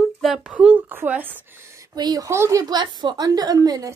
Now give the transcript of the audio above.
The pool quest, where you hold your breath for under a minute.